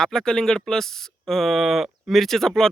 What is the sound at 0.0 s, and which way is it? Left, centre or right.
Speech, centre.